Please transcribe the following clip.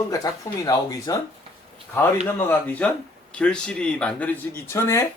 뭔가 작품이 나오기 전, 가을이 넘어가기 전, 결실이 만들어지기 전에.